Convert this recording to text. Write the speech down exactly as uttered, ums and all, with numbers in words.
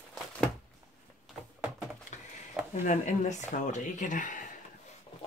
And then in this folder you're gonna